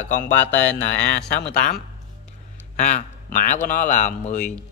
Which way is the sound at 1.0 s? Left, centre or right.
Left.